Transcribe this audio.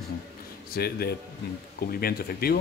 ¿De cumplimiento efectivo?